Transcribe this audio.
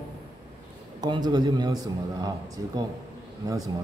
弓这个就没有什么了哈，结构没有什么。